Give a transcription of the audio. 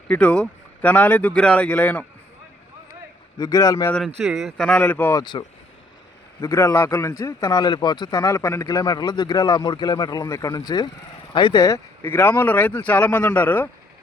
ఇటు తెనాలి దుగ్గిరాల ఈ లైను, దుగ్గిరాల మీద నుంచి తెనాలి వెళ్ళిపోవచ్చు. దుగ్గిరాల లాకుల నుంచి తెనాలి వెళ్ళిపోవచ్చు. తెనాలి 12 కిలోమీటర్లు, దుగ్గిరాల 3 కిలోమీటర్లు ఉంది ఇక్కడ నుంచి. అయితే ఈ గ్రామంలో రైతులు చాలామంది ఉన్నారు.